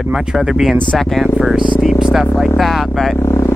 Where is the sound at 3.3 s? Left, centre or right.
Left.